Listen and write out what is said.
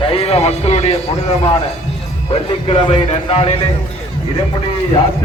சைவ மக்களுடைய புனிதமான வெள்ளிக்கிழமை நன்னாளிலே இருமுடி யாத்திரை.